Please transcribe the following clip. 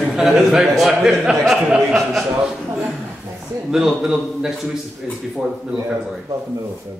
That's my point. Within the next 2 weeks or so. Middle, next 2 weeks is before middle of February. Yeah, About the middle of February.